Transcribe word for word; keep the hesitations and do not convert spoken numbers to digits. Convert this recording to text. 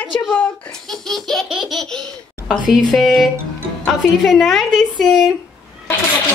Çabuk. Afife. Afife neredesin?